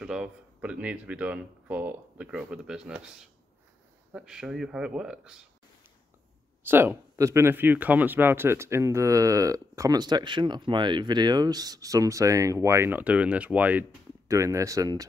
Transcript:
Should have, but it needs to be done for the growth of the business. Let's show you how it works. So, there's been a few comments about it in the comment section of my videos. Some saying, why are you not doing this, why are you doing this, and